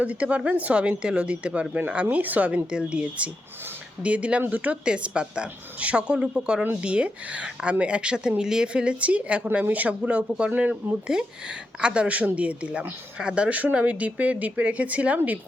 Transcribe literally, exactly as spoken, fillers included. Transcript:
দিতে পারবেন, সয়াবিন তেলও দিতে পারবেন। আমি সয়াবিন তেল দিয়েছি। দিয়ে দিলাম দুটো তেজপাতা। সকল উপকরণ দিয়ে আমি একসাথে মিলিয়ে ফেলেছি। এখন আমি সবগুলো উপকরণের মধ্যে আদা রসুন দিয়ে দিলাম। আদা রসুন আমি ডিপে ডিপে রেখেছিলাম, ডিপ।